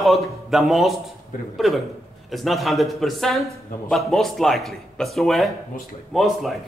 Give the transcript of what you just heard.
The most prevalent. It's not 100%, but most likely. بس هو Most likely. Most likely.